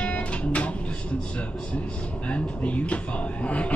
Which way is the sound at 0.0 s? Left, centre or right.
Left.